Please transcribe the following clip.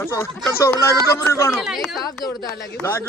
कसो लागो जमरी गाणो? नहीं साहब, जोरदार लगे।